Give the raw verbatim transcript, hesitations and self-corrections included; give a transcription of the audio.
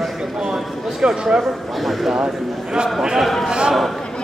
Let's go, Trevor. Oh my God, dude. This fucking sucks.